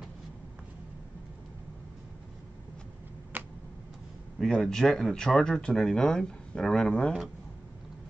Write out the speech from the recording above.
We got a Jet and a Charger to 99. Got to random that.